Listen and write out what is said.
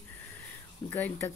उनका।